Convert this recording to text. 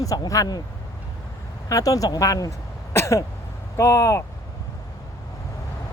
2,000 5 ต้น 2,000 ก็